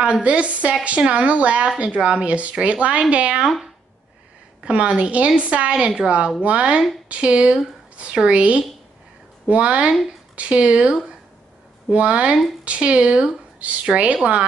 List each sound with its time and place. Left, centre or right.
0.0 s a woman's voice: right
4.6 s a woman's voice: right